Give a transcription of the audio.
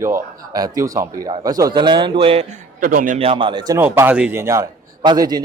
တော့သရုပ်ဆောင်ပေးတာ။ဘာလို့ဆိုတော့ဇာတ်လမ်းတွဲတော်တော်များများမှာလည်းကျွန်တော်ပါစေချင်ကြတယ်ပါစေချင်။